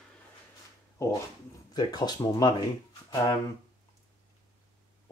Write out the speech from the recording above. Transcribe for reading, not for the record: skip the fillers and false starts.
or they cost more money.